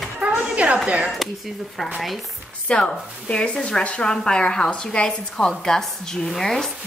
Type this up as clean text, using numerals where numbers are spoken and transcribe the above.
How'd you get up there? This is the fries. So there's this restaurant by our house, you guys. It's called Gus Junior's.